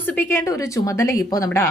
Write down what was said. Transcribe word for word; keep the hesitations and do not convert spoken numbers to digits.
ആശ്വസിപ്പിക്കേണ്ട ഒരു ചുമതല ഇപ്പോൾ നമ്മുടെ.